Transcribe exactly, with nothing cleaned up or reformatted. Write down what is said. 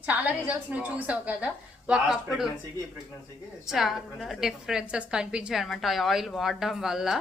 చాలా రిజల్ట్స్ నువ్వు చూసావు కదా ఒకప్పుడు. ప్రెగ్నెన్సీకి ఈ ప్రెగ్నెన్సీకి చాలా డిఫరెన్సెస్ కనిపించాయి అనమాట ఆ ఆయిల్ వాడడం వల్ల.